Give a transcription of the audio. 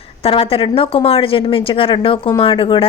తర్వాత రెండో కుమారుడు జన్మించగా రెండో కుమారుడు కూడా.